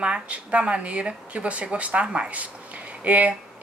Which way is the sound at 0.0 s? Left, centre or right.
Right.